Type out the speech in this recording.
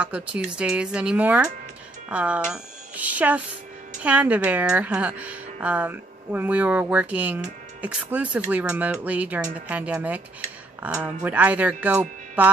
Taco Tuesdays anymore. Chef Pandabear, when we were working exclusively remotely during the pandemic, would either go